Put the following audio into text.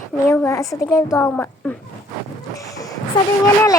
နေငါအစတင်ကတော့မှစတင်ငနဲ့လ